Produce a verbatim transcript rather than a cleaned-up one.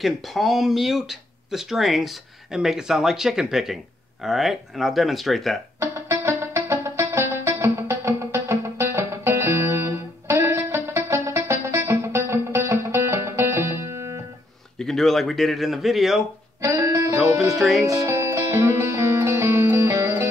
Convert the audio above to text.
Can palm mute the strings and make it sound like chicken picking. All right, and I'll demonstrate that. You can do it like we did it in the video, with open strings.